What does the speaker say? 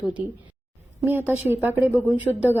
होती. मी आता शिल्पाकडे बघून शुद्ध.